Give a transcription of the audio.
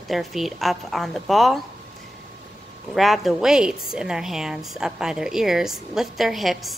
Their feet up on the ball, grab the weights in their hands up by their ears, lift their hips.